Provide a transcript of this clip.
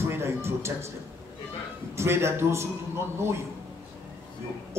Pray that you protect them. We pray that those who do not know you, you.